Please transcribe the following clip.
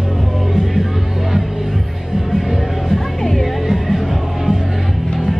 Hi.